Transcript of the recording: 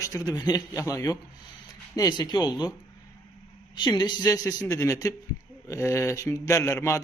Uğraştırdı beni, yalan yok. Neyse ki oldu. Şimdi size sesini de dinletip şimdi derler madem.